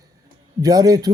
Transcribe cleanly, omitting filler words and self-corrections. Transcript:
Carê tu.